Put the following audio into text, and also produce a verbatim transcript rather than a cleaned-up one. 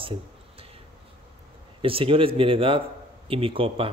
El Señor es mi heredad y mi copa.